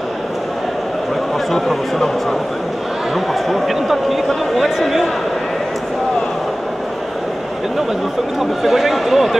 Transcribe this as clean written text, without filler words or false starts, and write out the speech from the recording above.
O moleque passou pra você não? Você não tá aí? Não passou? Ele não tá aqui, cadê? O moleque sumiu. Ele não, mas não foi muito rápido, pegou e já entrou.